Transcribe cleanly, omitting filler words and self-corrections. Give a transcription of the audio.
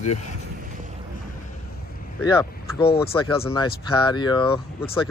But yeah, Pergola looks like it has a nice patio. Looks like